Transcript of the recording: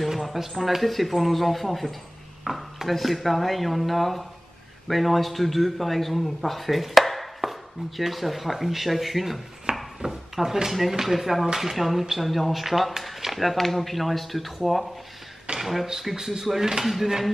On va pas se prendre la tête, c'est pour nos enfants en fait. Là c'est pareil, il y en a... Bah, il en reste deux par exemple, donc parfait. Nickel, ça fera une chacune. Après, si Nani préfère un truc qu'un autre, ça me dérange pas. Là par exemple, il en reste trois. Voilà, parce que ce soit le fils de Nani